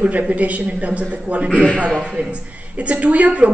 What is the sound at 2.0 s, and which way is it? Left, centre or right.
A woman's voice, right.